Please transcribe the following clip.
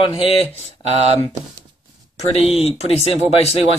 On here, pretty simple basically. Once